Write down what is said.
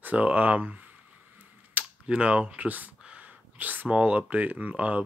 So, you know, just small update and